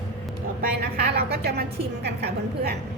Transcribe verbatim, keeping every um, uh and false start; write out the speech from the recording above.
ต่อไปนะคะเราก็จะมาชิมกันค่ะเพื่อนๆ